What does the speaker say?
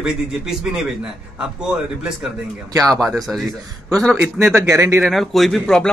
भेज दीजिए, पीस भी नहीं भेजना है, आपको रिप्लेस कर देंगे हम। क्या बात है सर जी। तो मतलब इतने तक गारंटी रहने वाला, कोई भी प्रॉब्लम।